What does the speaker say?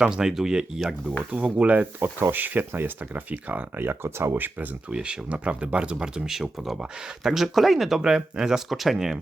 Tam znajduje i jak było. Tu w ogóle oto świetna jest ta grafika, jako całość prezentuje się. Naprawdę bardzo, bardzo mi się podoba. Także kolejne dobre zaskoczenie.